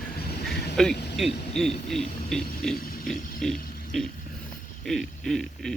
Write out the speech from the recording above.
เอ้ย